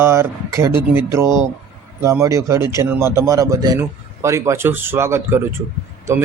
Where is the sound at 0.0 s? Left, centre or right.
Centre.